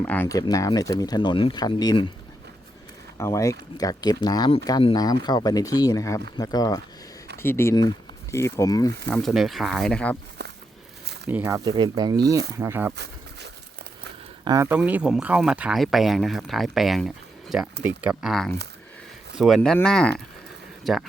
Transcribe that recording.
อ่างเก็บน้ำเนี่ยจะมีถนนคันดิน เอาไว้กักเก็บน้ำกั้นน้ำเข้าไปในที่นะครับ แล้วก็ ที่ดินที่ผมนำเสนอขายนะครับ นี่ครับจะเป็นแปลงนี้นะครับ ตรงนี้ผมเข้ามาท้ายแปลงนะครับ ท้ายแปลงเนี่ยจะติดกับอ่าง ส่วนด้านหน้า จะ